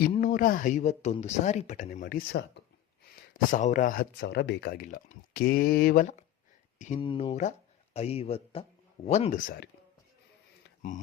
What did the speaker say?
251 ಸಾರಿ ಪಠನೆ ಮಾಡಿ ಸಾಕು. 1000 10,000 ಬೇಕಾಗಿಲ್ಲ, ಕೇವಲ 251 ಸಾರಿ.